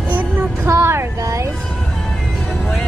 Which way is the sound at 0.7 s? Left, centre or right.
Right.